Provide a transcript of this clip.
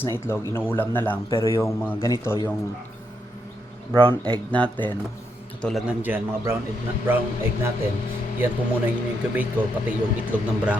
Na itlog, inuulam na lang. Pero yung mga ganito, yung brown egg natin, katulad nandyan, mga brown egg natin, yan po muna yung incubate ko, pati yung itlog ng Brahma.